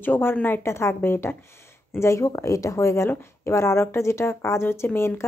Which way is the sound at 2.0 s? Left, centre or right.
Left.